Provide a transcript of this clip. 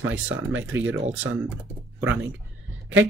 My son, my 3-year-old son, running. Okay.